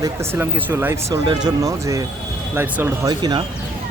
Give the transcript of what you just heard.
দেখতেছিলাম কিছু লাইভ সোল্ডের জন্য, যে লাইভ সোল্ড হয় কিনা।